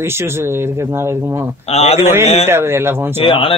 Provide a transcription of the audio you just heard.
Issues இருக்கிறதுனால இருக்குமோ? அது ஒண்ணு. ஹீட் ஆகுது எல்லா போன்ஸும். ஆனா.